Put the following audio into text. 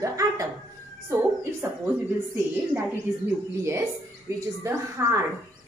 The atom. So if suppose we will say that it is nucleus, which is the hard.